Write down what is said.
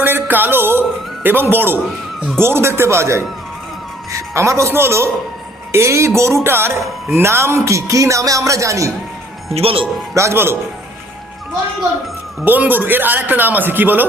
ধরনের কালো এবং বড় গরু দেখতে পাওয়া যায়। আমার প্রশ্ন হলো, এই গরুটার নাম কি? কি নামে আমরা জানি? বলো রাজ, বলো। বন গরু। বন গরু। এর আর একটা নাম আছে, কি বলো?